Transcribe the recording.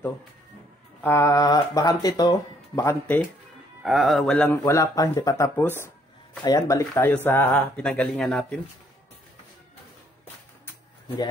Ito. Bakante to, bakante. Wala pa, hindi pa tapos. Ayan, balik tayo sa pinanggalingan natin.